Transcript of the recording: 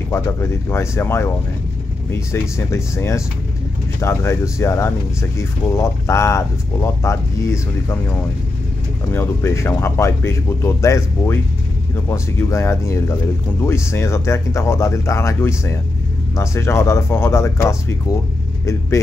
4 eu acredito que vai ser a maior, né? 1.600 senhas. Estado Rei do Ceará, menino, isso aqui ficou lotado, ficou lotadíssimo de caminhões. Caminhão do Peixão, rapaz, Peixe botou 10 boi e não conseguiu ganhar dinheiro, galera. Ele com duas senhas, até a quinta rodada ele tava nas duas senhas. Na sexta rodada foi a rodada que classificou, ele perdeu.